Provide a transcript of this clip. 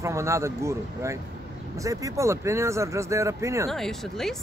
From another guru, right? I say people opinions are just their opinion. No, you should listen.